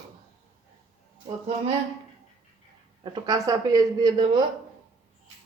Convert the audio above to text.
প্রথমে একটু কাঁচা পেঁয়াজ দিয়ে দেবো।